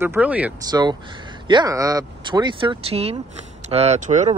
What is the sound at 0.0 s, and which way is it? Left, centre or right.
Speech, centre.